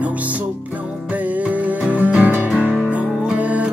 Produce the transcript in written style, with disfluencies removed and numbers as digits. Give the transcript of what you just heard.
No soap, no bed, nowhere.